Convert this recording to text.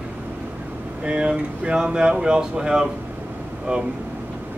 And beyond that, we also have